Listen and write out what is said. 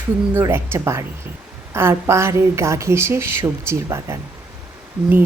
সুন্দর একটা বাড়ি আর পাহাড়ের গা ঘেঁষে সবজির বাগান।